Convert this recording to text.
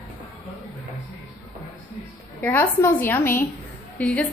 Your house smells yummy. Did you just